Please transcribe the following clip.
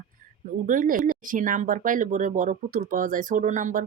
উড়াইলে বেশি নাম্বার পাইলে পরে বড় পুতুল পাওয়া যায়, ছোট নাম্বার।